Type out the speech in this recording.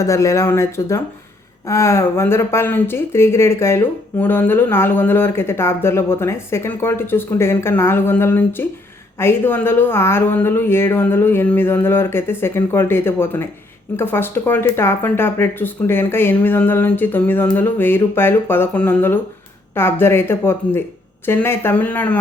ధరలు ఎలా ఉన్నాయో చూద్దాం. 100 రూపాయల నుంచి 3 గ్రేడ్ కాయలు 300, 400 వరకు అయితే టాప్ ధరలో పోతున్నాయి. సెకండ్ క్వాలిటీ చూసుకుంటే కనుక 400 నుంచి 500, 600, 700, 800 వరకు అయితే సెకండ్ క్వాలిటీ అయితే పోతున్నాయి. ఇంకా first quality top and top rate చూసుకుంటే కనుక 800 నుంచి 900, 1000 రూపాయలు, 1100 టాప్ ధర అయితే పోతుంది. చెన్నై తమిళనాడు.